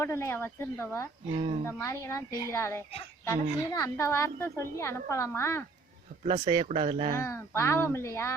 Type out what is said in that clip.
ஓடுனைய வச்சிருந்தவ இந்த மாதிரி எல்லாம் செய்யறாளே, கடைசியில அந்த வார்த்தை சொல்லி அனுப்பலாமா? அப்படிலாம் செய்யக்கூடாதுல்ல. பாவம் இல்லையா?